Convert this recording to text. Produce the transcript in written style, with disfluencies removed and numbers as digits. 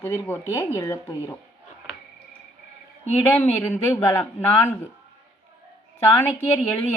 புதிர் போட்டியை எழுதப் போகிறோம். இடமிருந்து வலம் 4. சாணக்கியர் எழுதிய.